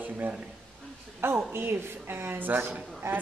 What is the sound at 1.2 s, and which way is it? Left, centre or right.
A woman's voice, right.